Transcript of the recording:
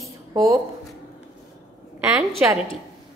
Hope and charity.